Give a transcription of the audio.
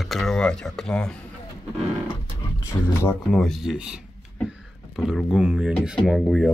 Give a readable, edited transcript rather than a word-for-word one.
Закрывать окно. Через окно здесь. По-другому я не смогу, я.